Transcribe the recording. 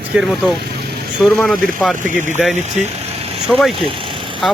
আজকের মতো সুরমা নদীর পাড় থেকে বিদায় নিচ্ছি। সবাইকে।